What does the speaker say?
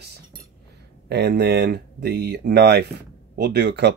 And then the knife, we'll do a couple.